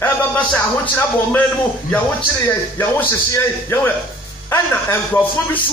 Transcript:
Ɛbɛba sɛ ahokyere abɔ ɔman no mu, yɛn ho kyere yɛn, yɛn ho hyehye yɛn, yɛn ho ɛna nkurɔfoɔ bi so.